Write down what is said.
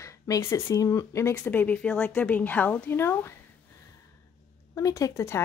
Makes the baby feel like they're being held, you know? Let me take the tag.